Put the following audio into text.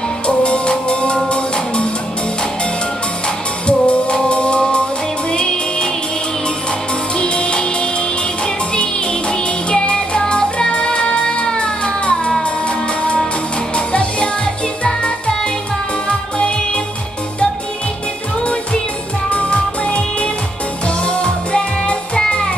О, землі, подивись, скільки в світі є добра. Добрі очі тата й мами, добрі вірні друзі з нами, добре.